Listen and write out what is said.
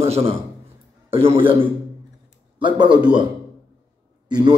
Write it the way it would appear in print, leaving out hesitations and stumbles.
International. Ẹ̀yin ọmọ ìyá mi, lágbára Oòduà, inú.